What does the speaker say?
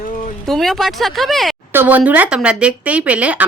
তুমিও পাট শাক খাবে? তো বন্ধুরা, তোমরা দেখতেই পেলে।